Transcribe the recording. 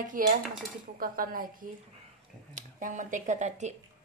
Lagi ya, masih dibukakan lagi yang mentega tadi.